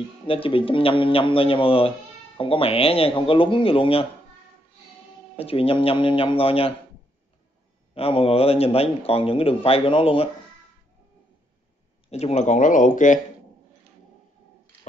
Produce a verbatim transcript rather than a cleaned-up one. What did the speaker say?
Nó chỉ bị nhăm nhăm nhăm nhăm thôi nha mọi người, không có mẻ nha, không có lúng gì luôn nha. Nó chỉ bị nhăm nhăm nhăm nhăm thôi nha. Đó, mọi người có thể nhìn thấy còn những cái đường phay của nó luôn á. Nói chung là còn rất là ok.